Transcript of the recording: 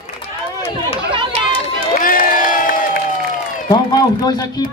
Então vai os dois aqui.